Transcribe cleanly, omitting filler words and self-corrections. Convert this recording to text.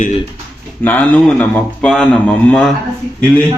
ನಾನು, ನಮ್ಮಪ್ಪ, ನಮ್ಮಮ್ಮ ಇಲ್ಲಿ.